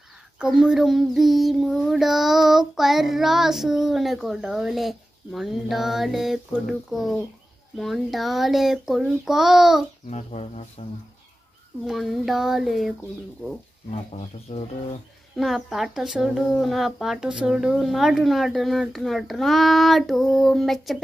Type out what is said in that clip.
కొమురం భీముడో కర్రాసున కొడోలే మండాలే కొడుకో మండాలే కొడుకో మండాలే కొడుకో. నా పాట చూడు, నా పాట చూడు, నా పాట చూడు, నాటు నాటు నాటు నాటు నాటు మెచ్చ.